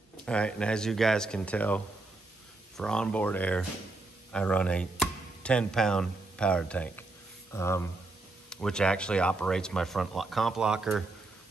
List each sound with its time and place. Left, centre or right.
0.2 s speech: centre
2.8 s speech: centre